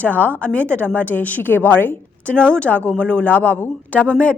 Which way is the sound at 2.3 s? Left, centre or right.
Centre.